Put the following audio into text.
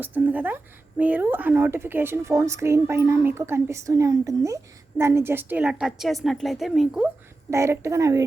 వస్తుంది కదా, మీరు ఆ notification phone screen పైన మీకు కనిపిస్తూనే ఉంటుంది. దాన్ని జస్ట్ ఇలా టచ్ చేసినట్లయితే మీకు డైరెక్ట్గా నా వీడియో.